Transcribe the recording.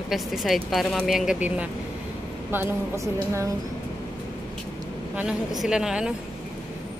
Pesticide para mamayang gabi maanuhan ko sila ng ano.